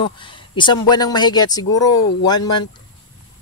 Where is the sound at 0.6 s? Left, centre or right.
Centre.